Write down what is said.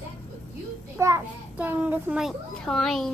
That's the end of my time.